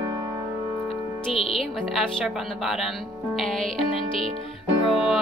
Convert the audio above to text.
D with F sharp on the bottom, A, and then D.